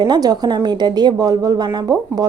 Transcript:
না যখন আমি এটা দিয়ে বল বল বানাবো। বল।